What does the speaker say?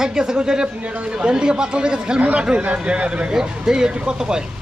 গেছে এন থেকে পাতলা গেছে খালি মোটাটু। এই একটু কত কয়?